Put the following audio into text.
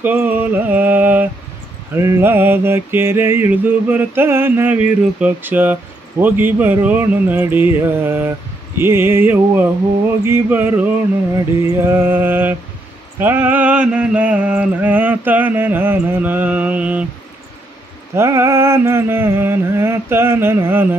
ಕೋಲ. ಹಳ್ಳಾದ ಕೆರೆ ಇಳಿದು ಬರ್ತಾನ ವಿರೂಪಾಕ್ಷ, ಹೋಗಿ ಬರೋಣ ನಡಿಯ, ಏ ಯವ್ವ ಹೋಗಿ ಬರೋಣ ನಡಿಯ. ತಾನ ತಾನ ತಾನ ತಾನ.